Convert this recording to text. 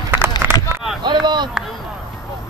On the ball.